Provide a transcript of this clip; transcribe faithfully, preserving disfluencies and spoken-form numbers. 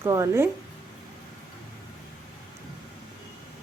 కోవాలి.